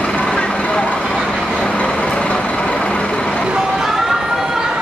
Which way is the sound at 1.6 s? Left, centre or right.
Left.